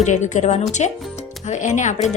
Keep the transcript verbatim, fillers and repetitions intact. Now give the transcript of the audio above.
Ready કરવાનું છે. હવે એને આપણે.